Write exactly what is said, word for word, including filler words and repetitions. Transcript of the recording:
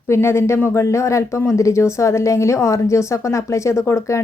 പിന്നെ അതിന്റെ മുകളിൽ ഒരല്പം മുന്തിരി ജ്യൂസോ അതല്ലെങ്കിൽ ഓറഞ്ച് ജ്യൂസോ ഒക്കെ ഒന്ന് അപ്ലൈ ചെയ്ത് കൊടുക്കുകയാണ്.